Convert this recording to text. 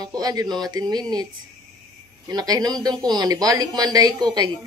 Kuan jud mga 10 minutes. Yung nakahinumdum ko nga nibalik man dai ko kay.